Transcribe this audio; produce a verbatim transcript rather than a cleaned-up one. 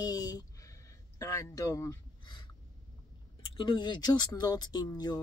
And um, you know, you're just not in your.